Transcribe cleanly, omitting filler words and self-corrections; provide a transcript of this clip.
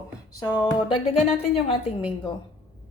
So, dagdagan natin yung ating mango.